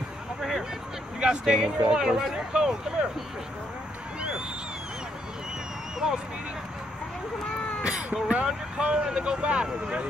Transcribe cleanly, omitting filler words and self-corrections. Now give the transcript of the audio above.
Over here. You gotta stay in your line around your cone. Come here. Come here. Come on, Speedy. Go around your cone and then go back.